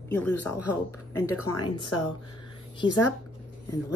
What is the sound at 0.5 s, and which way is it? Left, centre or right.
Speech, left.